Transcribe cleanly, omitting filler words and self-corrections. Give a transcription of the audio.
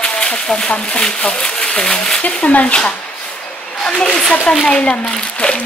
Ito, pamprito. Ayan. Cute naman siya. May isa pa na ilaman.